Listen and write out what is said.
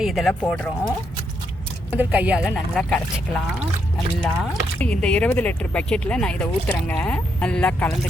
இதில் போடுறோம். முதல் கையால் நல்லா கரைச்சிக்கலாம். நல்லா இந்த 20 லிட்டர் பக்கெட்டில் நான் இதை ஊற்றுறேங்க. நல்லா கலந்து.